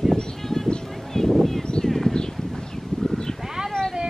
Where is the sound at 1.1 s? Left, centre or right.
Left.